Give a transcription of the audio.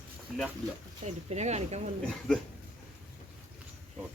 ഇല്ല. ഇല്ല. ചെരുപ്പിനെ കാണിക്കാൻ വന്നു.